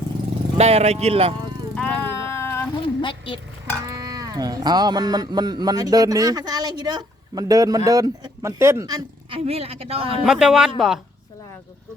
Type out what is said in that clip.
ได้อะไรกินล่ะ ไม่จิต ค่ะ อ๋อ มันเดินหนี อะไรกี่เด้อ มันเดิน มันเดิน มันเต้น อันไอ้ไม่ละกระดอง มาแต่วัดบ่ สลาก็